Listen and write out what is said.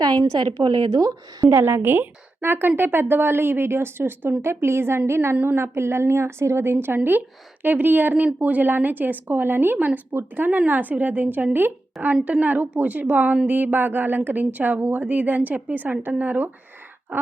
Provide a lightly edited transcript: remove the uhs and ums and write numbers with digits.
Time సరిపోలేదు. And అలాగే నాకంటే పెద్దవాళ్ళు ఈ వీడియోస్ చూస్తుంటే ప్లీజ్ అండి, నన్ను నా పిల్లల్ని ఆశీర్వదించండి. ఎవ్రీ ఇయర్ నేను పూజలానే చేసుకోవాలని మనస్ఫూర్తిగా నన్ను ఆశీర్వదించండి. అంటున్నారు పూజ బాగుంది, బాగా అలంకరించావు అది ఇది అని చెప్పేసి అంటున్నారు.